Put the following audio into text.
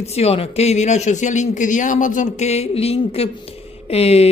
Ok, vi lascio sia link di Amazon che link.